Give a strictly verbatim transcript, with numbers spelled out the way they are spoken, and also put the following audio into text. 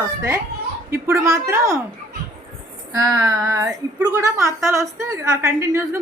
వస్తే. ఇప్పుడు మాత్రం ఆ, ఇప్పుడు కూడా మా అత్తాలు వస్తే కంటిన్యూస్గా.